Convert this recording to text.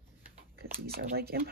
Because these are like